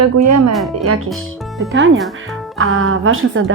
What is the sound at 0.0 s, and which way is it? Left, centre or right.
Speech, right.